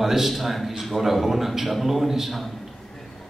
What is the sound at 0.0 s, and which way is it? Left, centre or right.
A man's voice, centre.